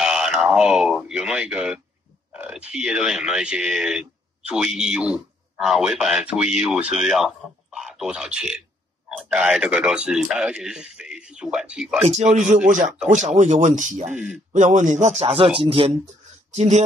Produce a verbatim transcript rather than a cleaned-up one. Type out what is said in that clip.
啊，然后有没有一个呃企业这边有没有一些注意义务啊？违反了注意义务是不是要罚多少钱？哦，大概这个都是，那而且是谁是主管机关？欸，金律师，我想我想问一个问题啊，嗯，我想问你，那假设今天今天。